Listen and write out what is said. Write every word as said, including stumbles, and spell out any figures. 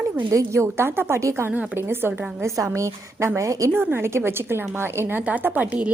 வந்து யோ தாத்தா பாட்டியை காணும் அப்படின்னு சொல்கிறாங்க. சாமி நம்ம இன்னொரு நாளைக்கு வச்சுக்கலாமா, ஏன்னா தாத்தா பாட்டி இல்லை.